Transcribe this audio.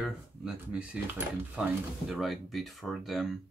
Let me see if I can find the right bit for them.